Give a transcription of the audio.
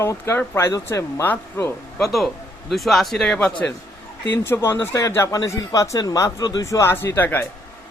চমৎকার প্রাইস হচ্ছে মাত্র কত? 280 টাকায় পাচ্ছেন। 350 টাকার জাপানি সিল্ক পাচ্ছেন মাত্র 280 টাকায়।